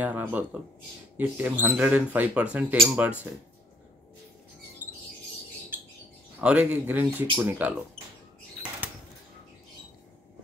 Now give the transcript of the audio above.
आ रहा बोल तो ये टेम 105% टेम बर्ड्स है। और एक ग्रीन चिक को निकालो।